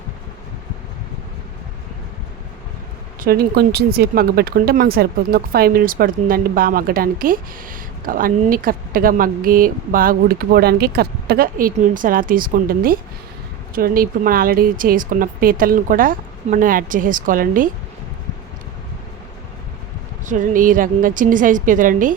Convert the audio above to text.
చూడండి, ఇంకొంచెం సేపు మగ్గబెట్టుకుంటే మనకు సరిపోతుంది. ఒక 5 మినిట్స్ పడుతుందండి బాగా మగ్గడానికి. అన్నీ కరెక్ట్గా మగ్గి బాగా ఉడికిపోవడానికి కరెక్ట్గా 8 మినిట్స్ అలా తీసుకుంటుంది. చూడండి, ఇప్పుడు మనం ఆల్రెడీ చేసుకున్న పీతలను కూడా మనం యాడ్ చేసేసుకోవాలండి. చూడండి, ఈ రకంగా చిన్న సైజు పీతలండి.